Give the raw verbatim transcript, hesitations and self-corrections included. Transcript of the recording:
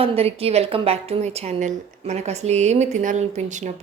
అందరికీ welcome back to my channel. మనకు అసలు ఏమి తినాలనిపించినప్పుడు.